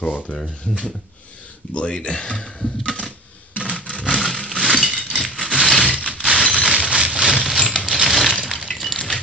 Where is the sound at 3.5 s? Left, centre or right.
Right.